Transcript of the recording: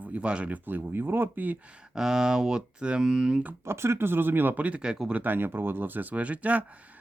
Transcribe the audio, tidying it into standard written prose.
і важелі впливу в Європі. От, абсолютно зрозуміла політика, яку Британія проводила все своє життя.